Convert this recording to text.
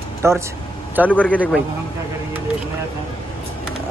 Torch चालू करके देख भाई. हम क्या करेंगे, देखना था.